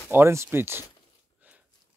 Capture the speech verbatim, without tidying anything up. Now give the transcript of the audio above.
Orange peach.